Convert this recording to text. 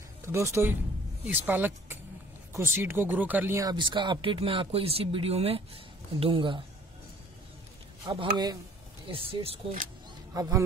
तो दोस्तों इस पालक को सीड को ग्रो कर लिया। अब इसका अपडेट मैं आपको इसी वीडियो में दूंगा। अब हमें इस सीड्स को अब हम।